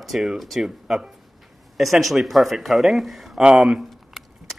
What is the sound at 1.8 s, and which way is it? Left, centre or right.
Speech, centre.